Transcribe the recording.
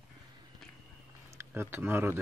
Eto, narode.